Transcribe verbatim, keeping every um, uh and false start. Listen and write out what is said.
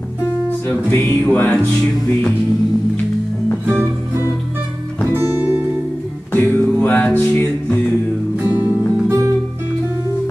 So be what you be. Do what you do.